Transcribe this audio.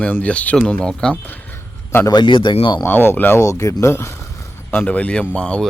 Just ഒന്ന് നോക്കാം. അതുകൊണ്ട് വലിയ തെങ്ങോ മാവോ പ്ലാവോ ഒക്കെ ഉണ്ട്. അതുകൊണ്ട് വലിയ മാവ്.